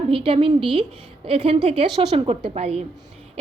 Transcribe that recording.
Vitamin D এখান থেকে শোষণ করতে পারি।